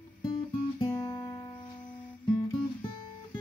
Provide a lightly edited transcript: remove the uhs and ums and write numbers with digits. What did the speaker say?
(no speech)